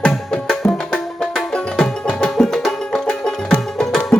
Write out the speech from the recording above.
(no speech)